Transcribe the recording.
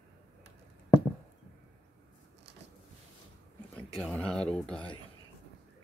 Been going hard all day.